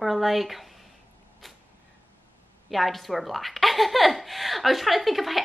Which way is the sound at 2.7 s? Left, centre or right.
Centre.